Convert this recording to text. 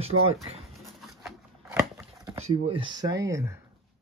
It's like, see what it's saying.